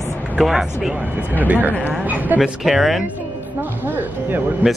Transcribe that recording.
Go ask. Go ask. It's going to be her. Miss Karen? It's not her. Yeah, Miss.